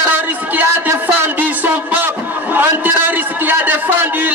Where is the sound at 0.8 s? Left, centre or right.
Right.